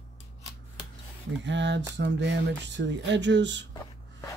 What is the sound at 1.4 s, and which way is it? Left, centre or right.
Speech, right.